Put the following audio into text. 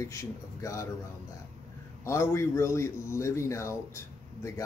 Of God around that? Are we really living out the